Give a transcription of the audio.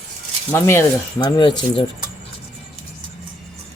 Mummy అదిగో mummy వచ్చింది చూడు.